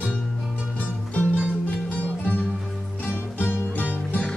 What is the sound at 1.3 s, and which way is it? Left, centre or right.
Music, right.